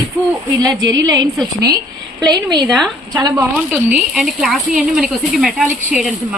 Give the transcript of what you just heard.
ఇలా జెరీ లైన్స్ వచ్చినాయి ప్లెయిన్ మీద, చాలా బాగుంటుంది. And classy and మనకి వచ్చేసి మెటాలిక్ షేడ్.